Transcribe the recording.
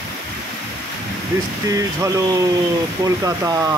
বৃষ্টির ঝলক কলকাতা।